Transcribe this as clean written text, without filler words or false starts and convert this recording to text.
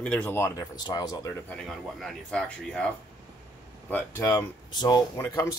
I mean, there's a lot of different styles out there depending on what manufacturer you have. But so when it comes